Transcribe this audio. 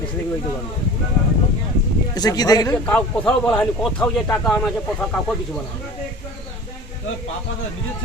এসে দেখি ওই তো গন্ডগোল। এসে কি দেখলেন? কোথাও বলা হয়নি, কোথাও যে টাকা আনা আছে কোথাও কাউকে কিছু বলা হয়নি।